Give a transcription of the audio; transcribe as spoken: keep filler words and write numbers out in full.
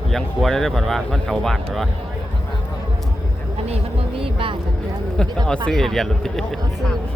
ยังครัวได้ด้วยผัดว่ามันเข้าบ้านผัดว่า อันนี้มันบ่มีบ้านแบบเดียวนี่มีแต่ เอาซื้อเอเรียนรถติ เอาซื้อ